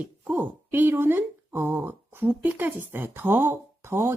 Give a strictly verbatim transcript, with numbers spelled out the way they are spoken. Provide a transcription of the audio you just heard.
있고 B로는 어, 구 비까지 있어요. 더, 더.